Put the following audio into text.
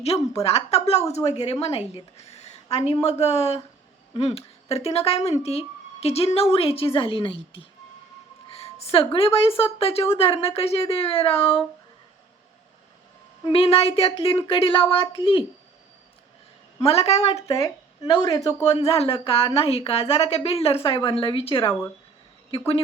Jumper, आता blouse वगैरे म्हणायलेत. आणि मग तर तिनं काय म्हणती की जी नवऱ्याची झाली नाही ती. सगळे बाई स्वतःचे उदाहरणं कसे देवे राव. मी नाही त्यातली न कडीला वाचली. मला काय वाटतंय, नवऱ्याचं कोण झालं का नाही का, जरा त्या बिल्डर साहेबांना विचारावं की कुणी.